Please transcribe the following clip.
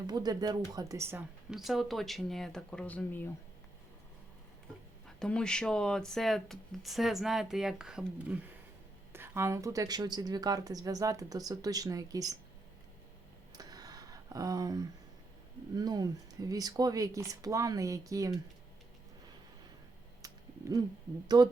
Буде де рухатися. Ну, це оточення, я так розумію. Тому що це, знаєте, як. А, ну тут, якщо ці дві карти зв'язати, то це точно якісь ну, військові якісь плани, які. Ну, то.